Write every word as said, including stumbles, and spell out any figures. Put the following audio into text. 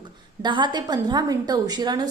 दहा ते पंधरा मिनिटं उशिरानं.